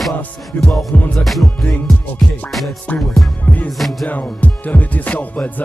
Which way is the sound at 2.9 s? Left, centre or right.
Left.